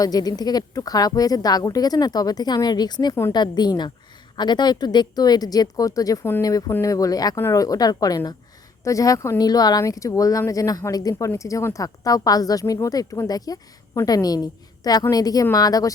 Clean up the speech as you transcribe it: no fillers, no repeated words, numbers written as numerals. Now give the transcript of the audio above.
যেদিন থেকে একটু খারাপ হয়েছে, দাগ উঠে গেছে না, তবে থেকে আমি আর রিস্ক নিয়ে ফোনটা দিই না। আগে তাও একটু দেখতো, একটু জেদ করতো যে ফোন নেবে ফোন নেবে বলে, এখন আর ওটা আর করে না। তো যাই হোক নিল, আর আমি কিছু বললাম না যে না অনেকদিন পর নিচ্ছি যখন থাক, তাও 5-10 মিনিট মতো একটুক্ষণ দেখিয়ে ফোনটা নিয়ে নিই। তো এখন এদিকে মা দেখো।